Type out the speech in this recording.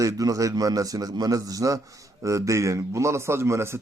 Dün gayr müennes, yani müennes dışına değil yani. Bunlarla sadece müennese.